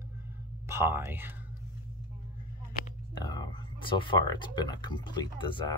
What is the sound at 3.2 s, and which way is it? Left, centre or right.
Speech, centre.